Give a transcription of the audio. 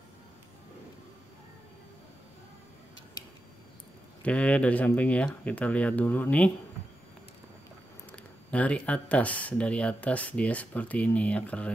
Oke, dari samping ya, kita lihat dulu nih. Dari atas dia seperti ini ya, keren.